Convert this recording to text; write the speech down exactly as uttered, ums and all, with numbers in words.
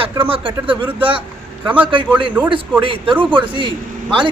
ಅಕ್ರಮ ಕಟ್ಟಡದ ವಿರುದ್ಧ ಕ್ರಮ ಕೈಗೊಳ್ಳಿ, ನೋಟಿಸ್ ಕೊಡಿ, ತೆರವುಗೊಳಿಸಿ. ಮಾಲೀಕ.